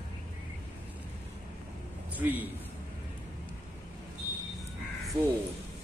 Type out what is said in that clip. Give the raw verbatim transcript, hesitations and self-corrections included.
Three, four.